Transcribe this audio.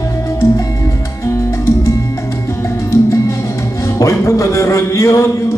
Hoy punto de reunión.